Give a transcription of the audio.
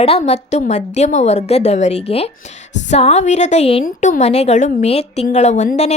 ಬಡ ಮತ್ತು ಮಧ್ಯಮ ವರ್ಗದವರಿಗೆ 1008 ಮನೆಗಳು ಮೇ ತಿಂಗಳ 1ನೇ.